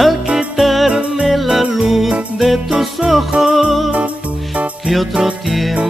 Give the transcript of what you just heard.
Al quitarme la luz de tus ojos, que otro tiempo.